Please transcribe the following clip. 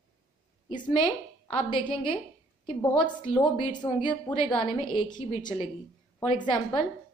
इसमें आप देखेंगे कि बहुत स्लो बीट्स होंगी और पूरे गाने में एक ही बीट चलेगी। For example.